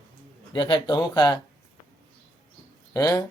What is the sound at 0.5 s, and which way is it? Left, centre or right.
Speech, centre.